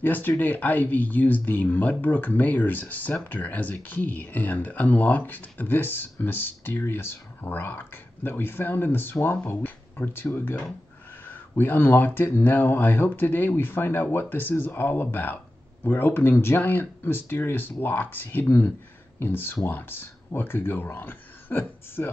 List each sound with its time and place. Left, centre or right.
0.0 s speech: left
11.2 s speech: left